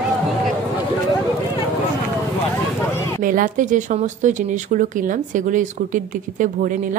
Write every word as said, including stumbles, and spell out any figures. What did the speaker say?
মেলাতে যে সমস্ত জিনিসগুলো কিনলাম সেগুলো স্কুটির ডিকিতে ভরে নিলাম।